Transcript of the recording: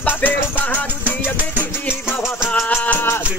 Barbeiro, barra do dia, bem te vi, voltar.